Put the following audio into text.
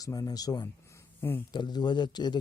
Minus 1। তাহলে 2000 এটা।